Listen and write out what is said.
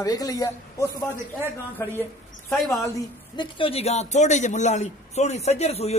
ویکھ لئی ہے۔ اس توں بعد اک ایہہ گاں کھڑی ہے ساہیوال دی، نکی جی گاں، تھوڑے جیہے ملاں والی، سوہنی سجر سوئی۔